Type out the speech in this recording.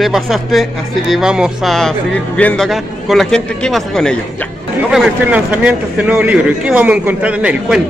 Te pasaste, así que vamos a seguir viendo acá con la gente qué pasa con ellos. Ya. Nos vemos el lanzamiento de este nuevo libro y qué vamos a encontrar en él. Cuéntanos.